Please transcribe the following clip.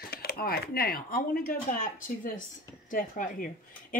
All right, now I want to go back to this deck right here.